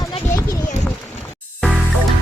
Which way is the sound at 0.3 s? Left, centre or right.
Left.